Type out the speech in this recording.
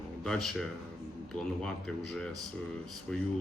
Далі планувати вже свою.